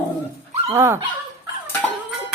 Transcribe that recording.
Oh.